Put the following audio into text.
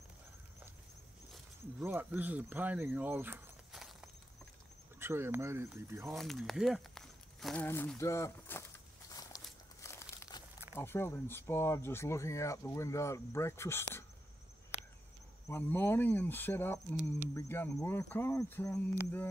Right, this is a painting of a tree immediately behind me here, and I felt inspired just looking out the window at breakfast one morning and set up and begun work on it, and